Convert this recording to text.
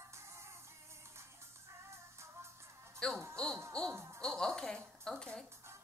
Ooh, ooh, ooh, ooh, okay, okay.